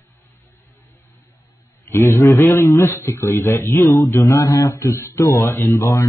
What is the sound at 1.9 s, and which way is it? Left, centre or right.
Speech, left.